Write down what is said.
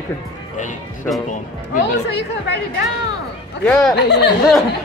Yeah, you So. Oh, so you can write it down. Okay. Yeah. Yeah.